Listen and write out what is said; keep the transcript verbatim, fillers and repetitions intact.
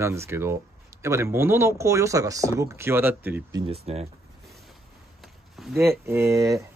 なんですけど、やっぱね、物のこう良さがすごく際立ってる一品ですね。で、えー。